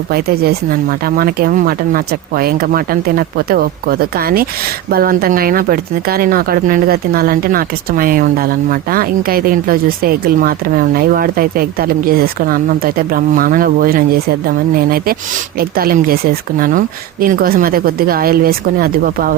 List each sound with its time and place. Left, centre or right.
0.1 s speech: right